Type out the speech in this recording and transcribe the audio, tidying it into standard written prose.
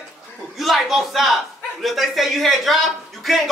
You like both sides. But if they say you had drive, you couldn't go.